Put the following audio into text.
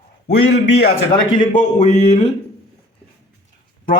Will be আছে, তাহলে কি লিখবো? উইল.